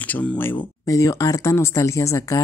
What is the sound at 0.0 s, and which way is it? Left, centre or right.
Speech, centre.